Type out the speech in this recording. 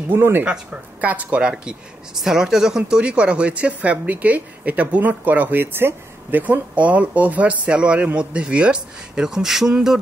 বুননের কাজ করা আর কি। সালোয়ারটা যখন তৈরি করা হয়েছে ফ্যাব্রিকে এটা বুনট করা হয়েছে। দেখুন অল ওভার সালোয়ারের মধ্যে ভিউয়ার্স এরকম সুন্দর।